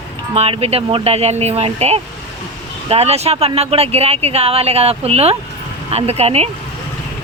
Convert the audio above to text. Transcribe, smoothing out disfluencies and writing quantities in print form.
మా ఆడబిడ్డ 3 డజన్లు ఇవ్వమంటే గాజుల షాప్ అన్నా కూడా గిరాకీ కావాలి కదా ఫుల్, అందుకని.